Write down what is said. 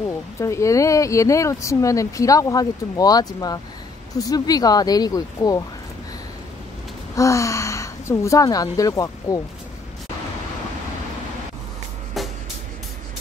저 얘네로 치면은 비라고 하기 좀 뭐하지만 부슬비가 내리고 있고, 좀 우산을 안 들고 왔고.